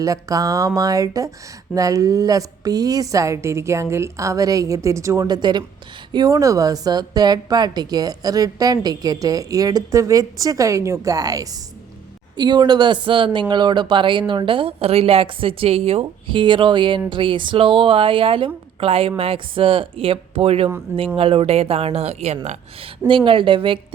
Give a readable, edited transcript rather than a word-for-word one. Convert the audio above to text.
കാമായിട്ട് നല്ല പീസായിട്ടിരിക്കുകയെങ്കിൽ അവരെ ഇങ്ങ് തിരിച്ചു കൊണ്ട് തരും. യൂണിവേഴ്സ് തേർഡ് പാർട്ടിക്ക് റിട്ടേൺ ടിക്കറ്റ് എടുത്ത് വെച്ച് കഴിഞ്ഞു ഗായ്സ്. യൂണിവേഴ്സ് നിങ്ങളോട് പറയുന്നുണ്ട്, റിലാക്സ് ചെയ്യൂ. Hero entry slow ആയാലും ക്ലൈമാക്സ് എപ്പോഴും നിങ്ങളുടേതാണ് എന്ന്. നിങ്ങളുടെ വ്യക്തി.